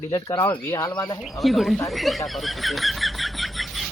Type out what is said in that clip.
Delete કરાવો, way હાલવા નહીં. હવે તો હું તારી ચિંતા કરું છું.